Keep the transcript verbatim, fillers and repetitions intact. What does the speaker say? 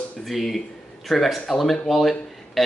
The Trayvax Element wallet.